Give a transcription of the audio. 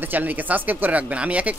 চ্যানেলটিকে সাবস্ক্রাইব করে রাখবেন। আমি এক এক